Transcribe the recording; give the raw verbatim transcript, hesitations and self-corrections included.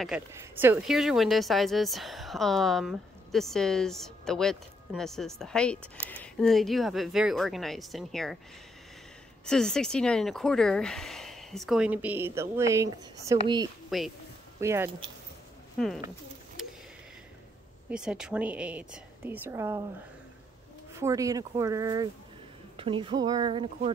Good. So here's your window sizes. Um, this is the width and this is the height. And then they do have it very organized in here. So the sixty-nine and a quarter is going to be the length. So we, wait, we had, hmm, we said twenty-eight. These are all forty and a quarter, twenty-four and a quarter.